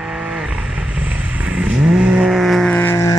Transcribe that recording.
(no speech)